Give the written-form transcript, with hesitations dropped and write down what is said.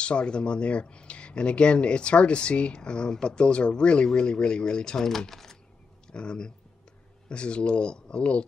Solder them on there. And again, it's hard to see, but those are really, really, really, really tiny. This is a little